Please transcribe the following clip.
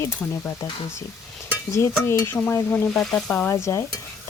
ধনে পাতা কুচি। যেহেতু এই সময় ধনে পাতা পাওয়া যায়।